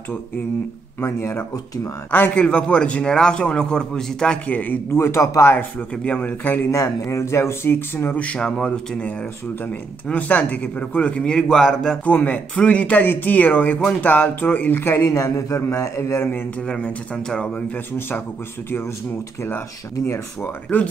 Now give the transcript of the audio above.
In maniera ottimale. Anche il vapore generato ha una corposità che i due top airflow che abbiamo nel Kylin M e nello Zeus X non riusciamo ad ottenere assolutamente. Nonostante che per quello che mi riguarda, come fluidità di tiro e quant'altro, il Kylin M per me è veramente veramente tanta roba. Mi piace un sacco questo tiro smooth che lascia venire fuori. Lo